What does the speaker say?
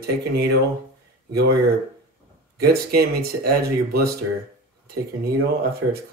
Take your needle, go where your good skin meets the edge of your blister. Take your needle after it's